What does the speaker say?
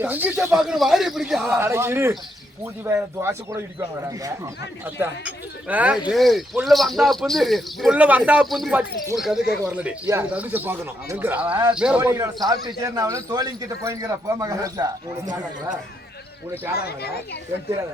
தங்கச்சியை பார்க்கணும், வாரி பிடிக்க. அட இரு, பூதி வேற தோசை கூட இடிக்குவாங்க வராங்க. அத்தான். டேய், டேய். புள்ள வந்தா புந்து, புள்ள வந்தா புந்து பாத்து. உன் கதை கேட்க வரலடி. உன் தங்கச்சியை பார்க்கணும். எங்கடா? மேல தோழிகளோட சாப்பிட்டு நான் தோழிங்க கிட்ட போயிங்கிற போ மகாராஜா. உனக்கு யாராங்களா? உனக்கு யாராங்களா? எனக்கு தெரியாதா?